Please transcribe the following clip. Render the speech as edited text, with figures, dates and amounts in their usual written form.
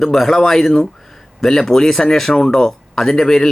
ബഹളമായിരുന്നു? വല്ല പോലീസ് അന്വേഷണം ഉണ്ടോ? അതിന്റെ പേരിൽ.